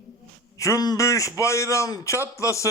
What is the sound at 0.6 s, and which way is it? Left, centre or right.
A man's voice, left.